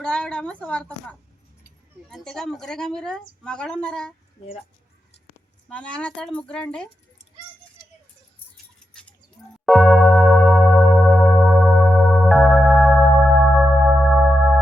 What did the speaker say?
ఆవిడమ్మ సువార్తమ్మ. అంతేగా ముగ్గురేగా మీరు? మగాళ్ళు ఉన్నారా? మా మేనత్తాళ్ళు ముగ్గురండి.